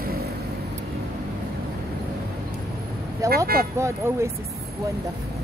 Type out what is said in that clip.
The work of God always is wonderful.